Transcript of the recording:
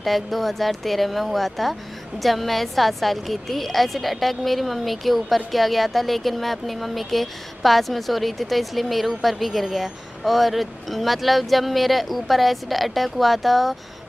Attack 2013 में हुआ था, जब मैं 7 साल की थी। एसिड अटैक मेरी मम्मी के ऊपर किया गया था, लेकिन मैं अपनी मम्मी के पास में सो रही थी तो इसलिए मेरे ऊपर भी गिर गया। और मतलब जब मेरे ऊपर एसिड अटैक हुआ था।